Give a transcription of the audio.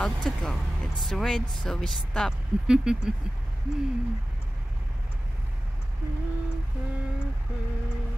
To go. It's red, so we stop.